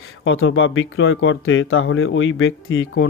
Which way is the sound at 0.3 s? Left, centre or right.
Left.